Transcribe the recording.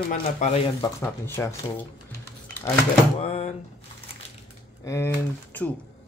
Naman na para i-unbox natin siya. So, I got one and two.